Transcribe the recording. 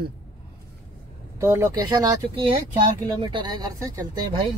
तो लोकेशन आ चुकी है, 4 किलोमीटर है घर से। चलते हैं भाई।